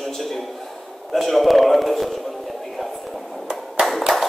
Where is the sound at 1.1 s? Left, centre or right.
Centre.